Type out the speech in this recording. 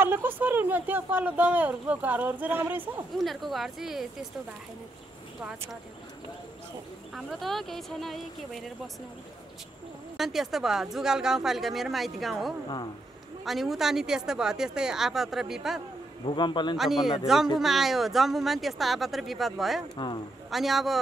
कसरी त्यो पल्लो दमाईहरूको घरहरू चाहिँ राम्रै छ? उनीहरूको घर चाहिँ त्यस्तो भएको छैन, घर छ त्यहाँ। हाम्रो त केही छैन है, के भएर बस्नु। अनि त्यस्तो भयो, जुगाल गाउँपालिका मेरो माइती गाउँ हो। अनि उता नि त्यस्तो भयो, त्यस्तै आपत र विपद। भूकम्पले अनि जम्बुमा आयो, जम्बुमा पनि त्यस्तो आपत र विपद भयो। अनि अब।